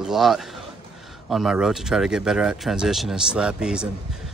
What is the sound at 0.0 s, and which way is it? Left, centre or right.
A man's voice, centre.